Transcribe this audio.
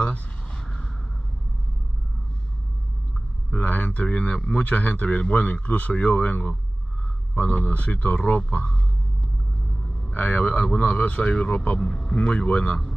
La gente viene, mucha gente viene. Bueno, incluso yo vengo cuando necesito ropa. Algunas veces hay ropa muy buena.